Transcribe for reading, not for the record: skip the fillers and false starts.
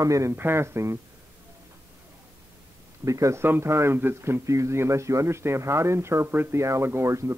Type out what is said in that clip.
Comment in passing, because sometimes it's confusing unless you understand how to interpret the allegories and the